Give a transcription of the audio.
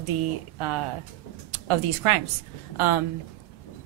These crimes.